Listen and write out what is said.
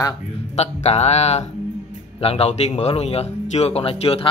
Tất cả lần đầu tiên mở luôn nha, chưa, con này chưa tháo.